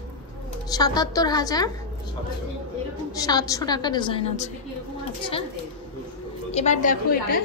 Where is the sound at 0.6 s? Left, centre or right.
Centre.